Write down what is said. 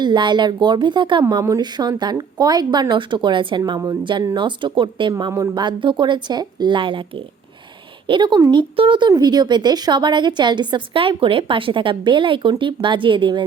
লায়লার গর্ভে থাকা মামুনের সন্তান কয়েকবার নষ্ট করেছেন মামুন, যা নষ্ট করতে মামুন বাধ্য করেছে লায়লাকে। এরকম নিত্য নতুন ভিডিও পেতে সবার আগে চ্যানেলটি সাবস্ক্রাইব করে পাশে থাকা বেল আইকনটি বাজিয়ে দেবেন।